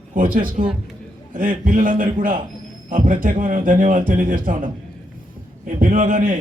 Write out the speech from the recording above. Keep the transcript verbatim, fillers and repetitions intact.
కోచెస్కు, అదే పిల్లలందరికీ కూడా ఆ ప్రత్యేకమైన ధన్యవాదాలు తెలియజేస్తా ఉన్నాం. మేము పిలవగానే.